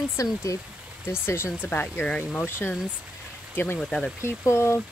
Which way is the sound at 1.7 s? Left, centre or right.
Left.